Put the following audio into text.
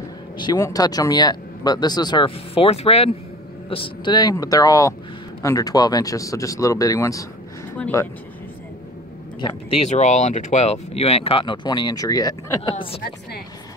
She won't touch them yet, but this is her fourth red this today, but they're all under 12 inches, so just little bitty ones. 20 inches, you said. Yeah, but these are all under 12. You ain't caught no 20 incher yet. Oh, that's next.